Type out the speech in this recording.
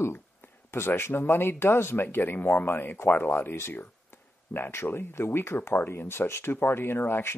Possession of money does make getting more money quite a lot easier. Naturally, the weaker party in such two-party interaction